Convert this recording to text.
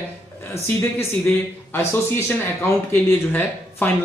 सीधे के सीधे एसोसिएशन अकाउंट के लिए जो है फाइनल।